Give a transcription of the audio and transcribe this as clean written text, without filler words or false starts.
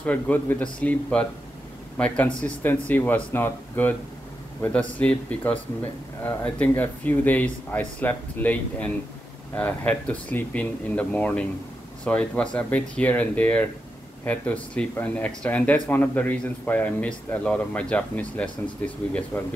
Were good with the sleep, but my consistency was not good with the sleep because I think a few days I slept late and had to sleep in the morning. So it was a bit here and there, had to sleep an extra, and that's one of the reasons why I missed a lot of my Japanese lessons this week as well.